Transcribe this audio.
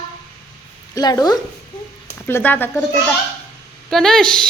लाडू, आपला दादा करते दा कनश.